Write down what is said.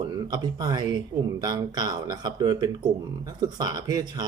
อภิปรายกลุ่มดังกล่าวนะครับ โดยเป็นกลุ่มนักศึกษาเพศชา